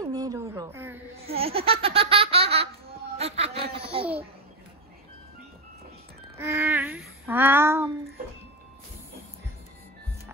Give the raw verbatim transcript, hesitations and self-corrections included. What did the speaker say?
ね、ロロ。あー。